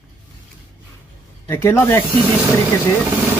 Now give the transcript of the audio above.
अकेला व्यक्ति भी इस तरीके से।